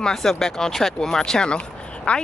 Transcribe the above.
Myself back on track with my channel. I